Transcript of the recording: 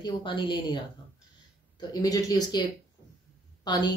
थी, वो पानी ले नहीं रहा था, तो इमीडिएटली उसके पानी।